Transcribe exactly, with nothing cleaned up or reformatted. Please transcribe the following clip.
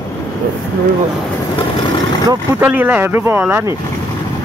सो पुतलीलाई हेर्नुभयो होला नि।